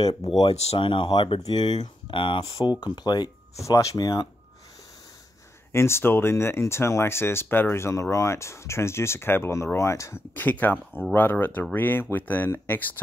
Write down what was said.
Wide sonar HybridView, full complete flush mount, installed in the internal access, batteries on the right, transducer cable on the right, kick up rudder at the rear with an